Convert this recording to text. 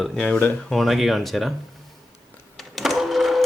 ഞാൻ ഇവിടെ ഓണാക്കി കാണിച്ചു തരാം.